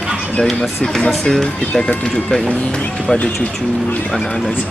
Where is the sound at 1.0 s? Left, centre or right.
Centre.